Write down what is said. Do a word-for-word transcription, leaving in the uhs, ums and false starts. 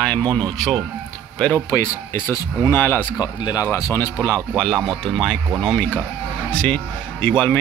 De monoshock. Pero pues esta es una de las, de las razones por la cual la moto es más económica, ¿sí? Igualmente.